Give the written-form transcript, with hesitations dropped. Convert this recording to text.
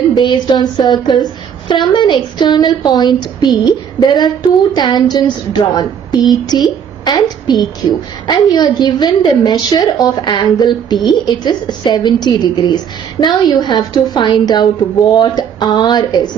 Based on circles, from an external point P, there are two tangents drawn, PT and PQ, and you are given the measure of angle P, it is 70 degrees. Now you have to find out what R is.